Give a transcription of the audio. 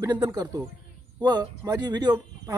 अभिनंदन करतो व माझी व्हिडिओ.